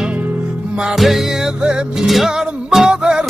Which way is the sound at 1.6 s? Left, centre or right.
Centre.